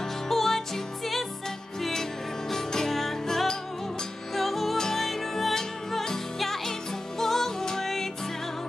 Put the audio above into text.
Watch you disappear. Yeah, oh, go run, run, run. Yeah, it's a long way down.